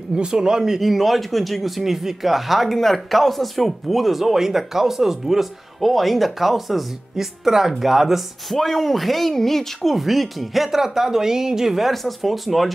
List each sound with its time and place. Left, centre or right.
0.1 s speech: right
0.7 s speech: centre
2.7 s a woman's voice: centre
8.5 s speech: centre
9.9 s speech: centre
10.8 s a woman's voice: centre
11.9 s speech: centre